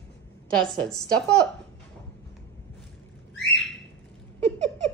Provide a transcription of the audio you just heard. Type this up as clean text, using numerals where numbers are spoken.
Dad said, step up.